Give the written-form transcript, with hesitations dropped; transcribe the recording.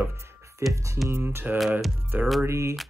Of 15 to 30.